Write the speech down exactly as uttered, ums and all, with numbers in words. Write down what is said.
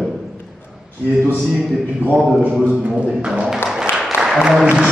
Qui est aussi une des plus grandes joueuses du monde, évidemment. Anna.